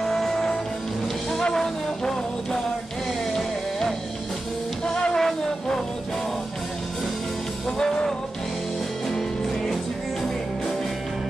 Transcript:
I wanna hold your hand. I wanna hold your hand. Oh, please say to me.